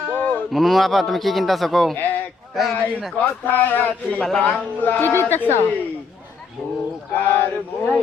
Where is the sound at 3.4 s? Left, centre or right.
Left.